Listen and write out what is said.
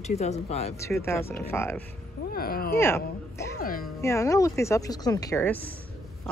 2005. 2005. Wow. Yeah. Fun. Yeah, I'm gonna look these up just because I'm curious.